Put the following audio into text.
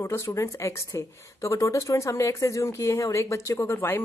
Total students x थे, तो अगर टोटल स्टूडेंट्स हमने एक्स एज्यूम किए हैं और एक बच्चे को अगर वाई।